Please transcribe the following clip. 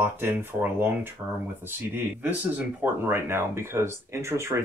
Locked in for a long term with a CD. This is important right now because interest rates